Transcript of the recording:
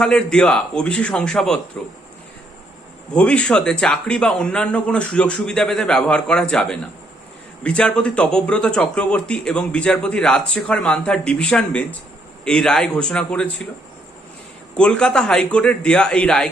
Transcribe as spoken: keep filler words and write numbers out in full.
সালের দেওয়া ওবিসি শংসাপত্র ভবিষ্যতে চাকরি বা অন্যান্য কোনো সুযোগ সুবিধা পেতে ব্যবহার করা যাবে না। বিচারপতি তপব্রত চক্রবর্তী এবং বিচারপতি রাজশেখর মান্থার ডিভিশন বেঞ্চ এই রায় ঘোষণা করেছিল। কলকাতা হাইকোর্টের দেয়া এই রায়।